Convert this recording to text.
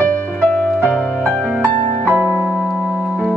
(no speech)